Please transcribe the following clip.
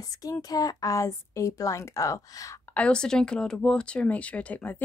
Skincare as a blind girl. I also drink a lot of water and make sure I take my